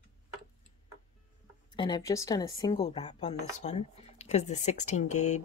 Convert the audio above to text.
And I've just done a single wrap on this one because the 16 gauge